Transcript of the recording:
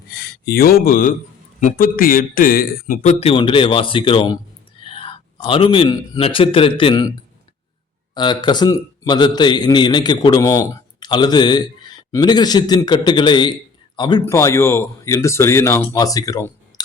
யோபு 38:31 வாசிக்கிறோம். அருமின் நட்சத்திரத்தின் கசன் மதத்தை நீ இணைக்கக்கூடுமோ, அல்லது மிருகசித்தின் கட்டுகளை அவிழ்ப்பாயோ என்று சொல்லி நாம் வாசிக்கிறோம்.